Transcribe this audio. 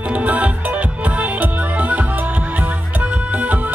(no speech)